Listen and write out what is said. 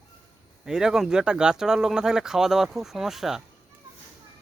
এইরকম দু একটা গাছ চড়ার লোক না থাকলে খাওয়া দাওয়ার খুব সমস্যা।